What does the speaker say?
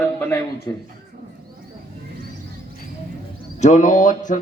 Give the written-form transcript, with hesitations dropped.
બનાવ્યું છે. જો નો હોત.